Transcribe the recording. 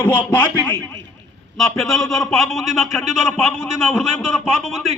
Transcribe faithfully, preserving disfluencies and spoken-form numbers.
ప్రభువా, పాపిని. నా పెదాల ద్వారా పాపం ఉంది, నా కంటి ద్వారా పాపం ఉంది, నా హృదయం ద్వారా పాపం ఉంది.